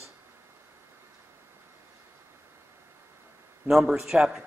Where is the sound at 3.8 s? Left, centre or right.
Centre.